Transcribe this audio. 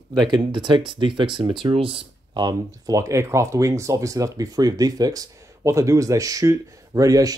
They can detect defects in materials, for like aircraft wings. Obviously, they have to be free of defects. What they do is they shoot radiation.